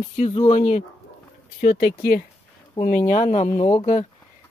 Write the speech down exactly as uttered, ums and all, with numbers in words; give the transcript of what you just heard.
Сезоне все-таки у меня намного.